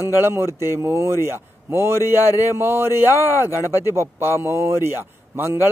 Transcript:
Mangalamurthy Morya Morya రే మోరియా గణపతి బప్ప మోరియా. మంగళ.